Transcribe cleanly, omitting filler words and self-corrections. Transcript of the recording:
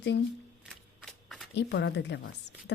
І порада для вас.